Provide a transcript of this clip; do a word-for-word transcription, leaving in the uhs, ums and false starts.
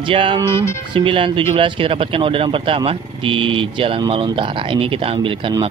Jam sembilan tujuh belas kita dapatkan orderan pertama di Jalan Malontara. Ini kita ambilkan.